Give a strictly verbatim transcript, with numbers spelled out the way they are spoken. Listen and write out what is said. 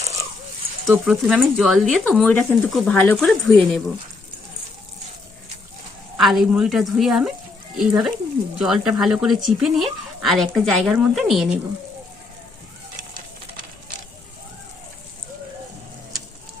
তো প্রথমে আমি জল দিয়ে তো মুড়িটা কিন্তু খুব ভালো করে ধুয়ে নেব। আর এই মুড়িটা ধুয়ে আমি এইভাবে জলটা ভালো করে চিপে নিয়ে আর একটা জায়গার মধ্যে নিয়ে নেব।